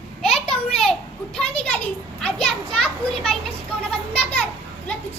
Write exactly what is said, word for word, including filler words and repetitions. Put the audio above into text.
ए टवळे, कुठं निघालीस? आधी आमच्या पुरीबाईंना शिकवणं बंद कर. तुला तुझी.